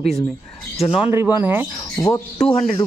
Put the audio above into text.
में, जो non ribbon है वो 200।